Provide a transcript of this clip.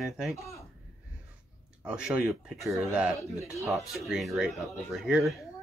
I think. I'll show you a picture of that in the top screen right up over here.